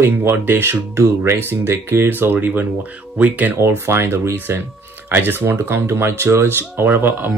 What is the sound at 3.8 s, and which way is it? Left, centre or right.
Speech, right.